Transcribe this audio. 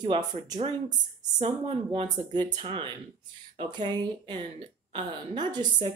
You out for drinks. Someone wants a good time, okay? And not just